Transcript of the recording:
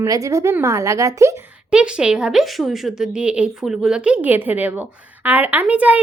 আমরা যেভাবে মালা গাঁথি ঠিক সেইভাবে সুই সুতো দিয়ে এই ফুলগুলোকে গেঁথে দেব। আর আমি চাই।